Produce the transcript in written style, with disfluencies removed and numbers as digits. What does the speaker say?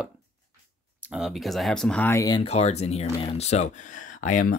Because I have some high-end cards in here, man. So I am